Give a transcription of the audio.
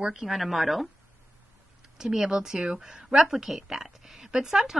Working on a model to be able to replicate that. But sometimes